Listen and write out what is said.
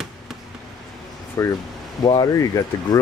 For your water, you got the grill.